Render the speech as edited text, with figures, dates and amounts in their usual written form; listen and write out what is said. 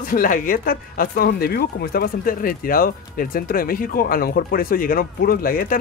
Laguetar hasta donde vivo, como está bastante retirado del centro de México. A lo mejor por eso llegaron puros Laguetar.